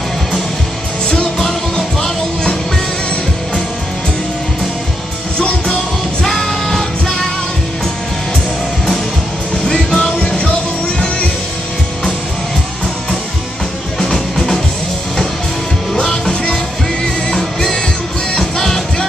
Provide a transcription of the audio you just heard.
To the bottom of the bottle with me. So come on, time, time. Be my recovery. I can't be me without you.